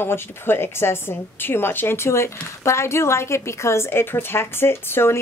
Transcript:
Want you to put excess and too much into it, but I do like it because it protects it. So in the